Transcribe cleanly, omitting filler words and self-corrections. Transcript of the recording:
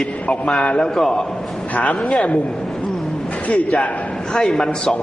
บออกมาแล้วก็หาแง่มุม ที่จะให้มันส่อง